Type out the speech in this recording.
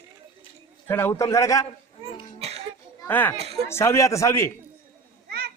चला, उत्तम झालं का? हा, सहावी, आता सहावी.